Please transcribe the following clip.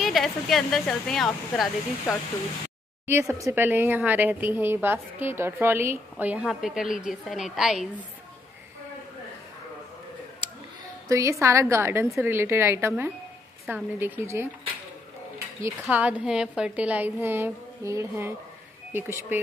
ये डायसो के अंदर चलते हैं, आपको करा देती हूँ शॉर्ट टूर। ये सबसे पहले यहाँ रहती हैं ये बास्केट और ट्रॉली, और यहाँ पे कर लीजिए सैनिटाइज। तो ये सारा गार्डन से रिलेटेड आइटम है, सामने देख लीजिए। ये खाद हैं, फर्टिलाइज हैं, पेड़ हैं, ये कुछ पेड़।